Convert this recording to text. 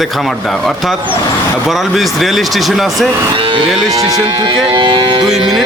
খামারটা অর্থাৎ Boral bridge rail station আছে, রেল স্টেশন থেকে 2 মিনিট।